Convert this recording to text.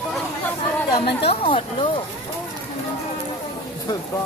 เดี๋ยวมันก็หดลูก